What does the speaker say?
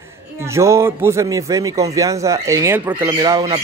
Yo puse mi fe, mi confianza en él porque lo miraba una